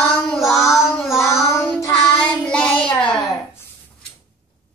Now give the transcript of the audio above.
Long, long, long time later.